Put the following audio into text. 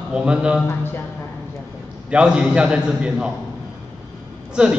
我们呢了解一下，在这边哈，这里。